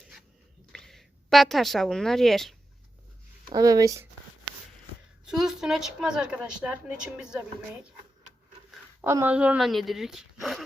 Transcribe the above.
Batarsa bunlar yer. Abi biz. Su üstüne çıkmaz arkadaşlar. Niçin biz de bilmeyik. Ama zorla yedirik.